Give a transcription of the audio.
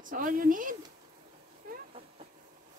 So all you need.